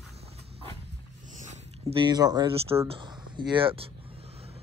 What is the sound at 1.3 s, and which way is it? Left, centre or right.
Speech, centre.